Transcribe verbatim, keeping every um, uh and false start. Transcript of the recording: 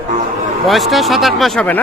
বয়সটা সাত আট মাস হবে না?